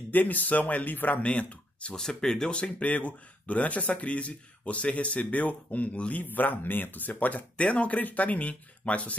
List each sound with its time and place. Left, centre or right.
0.1 s speech: left
2.0 s speech: centre; by 9.1 s left